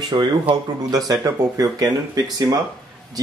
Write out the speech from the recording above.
Show you how to do the setup of your Canon Pixma G